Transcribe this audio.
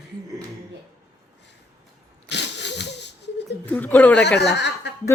ದುಡ್ಡು ಕೊಡ್ಬೇಡ ಕಳ್ಳ.